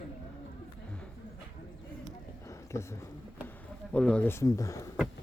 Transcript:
계속 올라가겠습니다.